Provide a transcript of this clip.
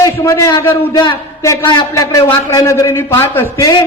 देशमध्ये अगर उद्या ते काय आपल्याकडे वाकड्या नजरेने पाहत असते.